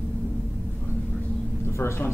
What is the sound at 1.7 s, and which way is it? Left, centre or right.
Speech, left.